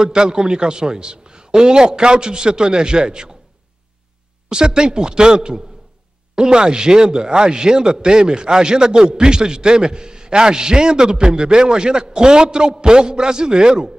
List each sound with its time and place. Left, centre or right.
0.0 s speech: right
4.5 s speech: right